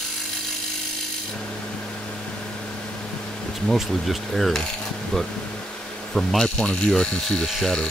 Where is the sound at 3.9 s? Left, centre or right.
Centre.